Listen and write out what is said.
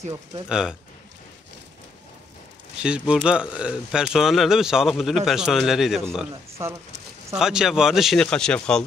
Yoktur. Evet. Siz burada personeller değil mi? Sağlık müdürlüğü personelleriydi bunlar. Sağlık Kaç ev vardı? Şimdi kaç ev kaldı?